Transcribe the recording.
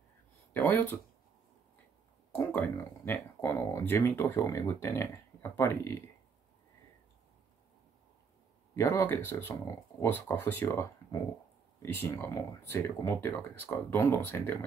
で、もう一つ。今回のね、この住民投票をめぐってね、やっぱり、やるわけですよ。その、大阪府市はもう、維新がもう勢力を持ってるわけですから、どんどん宣伝も。